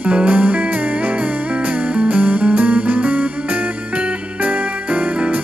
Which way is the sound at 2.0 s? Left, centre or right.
Right.